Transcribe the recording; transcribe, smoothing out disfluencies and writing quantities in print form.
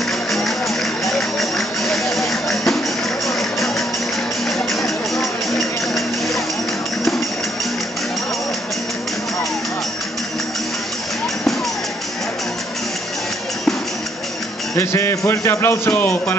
Ese fuerte aplauso para